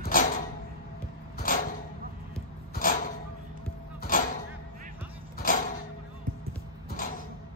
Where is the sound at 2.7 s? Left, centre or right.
Left.